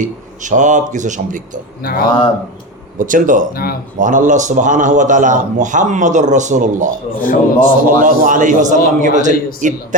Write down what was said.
সব কিছু সম্পৃক্ত। বুঝছেন তো? মহান আল্লাহ সুবহানাহু ওয়া তাআলা মুহাম্মাদুর রাসূলুল্লাহ সাল্লাল্লাহু আলাইহি ওয়াসাল্লামকে বলছেন।